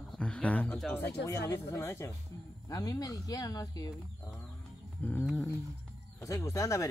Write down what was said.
Ajá. O sea que vos ya no viste una hecha. A mí me dijeron, no es que yo vi. O sea que usted anda.